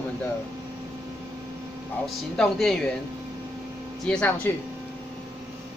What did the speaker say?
我们的行动电源接上去。